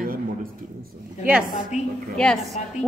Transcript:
Yes. Yes.